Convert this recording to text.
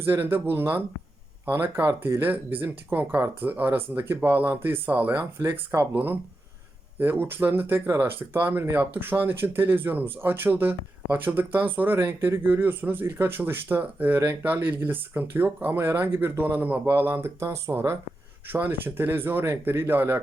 Üzerinde bulunan anakartı ile bizim Tikon kartı arasındaki bağlantıyı sağlayan flex kablonun uçlarını tekrar açtık. Tamirini yaptık. Şu an için televizyonumuz açıldı. Açıldıktan sonra renkleri görüyorsunuz. İlk açılışta renklerle ilgili sıkıntı yok ama herhangi bir donanıma bağlandıktan sonra şu an için televizyon renkleriyle alakalı.